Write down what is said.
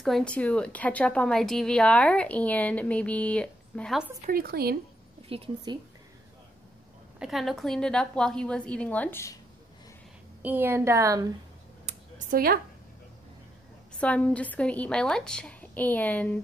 Going to catch up on my DVR, and maybe my house is pretty clean, if you can see. I kind of cleaned it up while he was eating lunch. And so yeah. So I'm just going to eat my lunch and